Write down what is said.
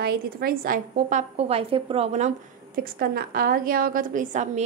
आई थी। तो friends I hope आपको wifi problem fix करना आ गया होगा। तो प्लीज़ आप।